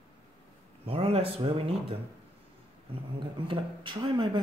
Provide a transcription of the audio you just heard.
More or less where we need them. And I'm gonna try my best.